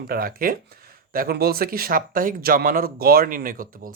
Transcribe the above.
রাখে। তো এখন বলছে কি সাপ্তাহিক জমানোর গড় নির্ণয় করতে বলছে।